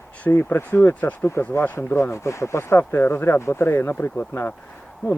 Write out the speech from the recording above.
Чи працює ця штука з вашим дроном. Тобто поставте розряд батареї, наприклад, на, ну,